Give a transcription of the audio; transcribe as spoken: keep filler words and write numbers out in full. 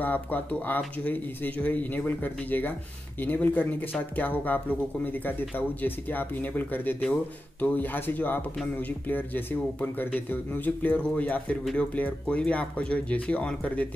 आपका, तो आप जो है इसे जो है इनेबल कर दीजिएगा। इनेबल करने के साथ क्या होगा आप लोगों को मैं दिखा देता हूँ। जैसे कि आप इनेबल कर देते हो तो यहाँ से जो आप अपना म्यूजिक प्लेयर जैसे ओपन कर देते हो, म्यूजिक प्लेयर हो या फिर वीडियो प्लेयर कोई भी आपका जो है जैसे ऑन कर देते।